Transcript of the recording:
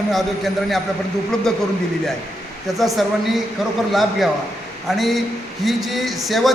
आरोग्य केंद्राने आपल्यापर्यंत उपलब्ध करून दिलेली आहे. त्याचा सर्वांनी खरोखर लाभ घ्यावा आणि ही जी सेवा.